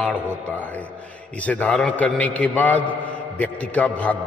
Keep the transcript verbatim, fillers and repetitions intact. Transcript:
होता है। इसे धारण करने के बाद व्यक्ति का भाग्य।